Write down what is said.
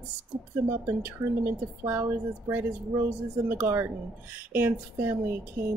Scoop them up and turn them into flowers as bright as roses in the garden. Anne's family came.